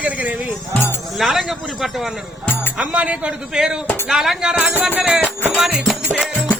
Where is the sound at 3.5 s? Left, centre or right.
Centre.